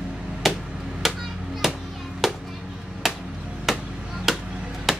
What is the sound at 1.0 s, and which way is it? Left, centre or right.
Chop, centre.